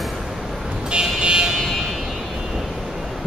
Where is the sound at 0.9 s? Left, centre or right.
Centre.